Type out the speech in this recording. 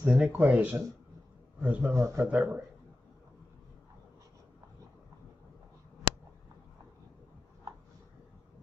An equation. Where's my marker there?